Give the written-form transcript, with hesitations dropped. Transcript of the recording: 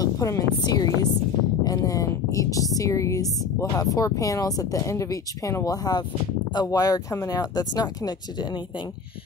Put them in series, and then each series will have 4 panels. At the end of each panel will have a wire coming out that's not connected to anything.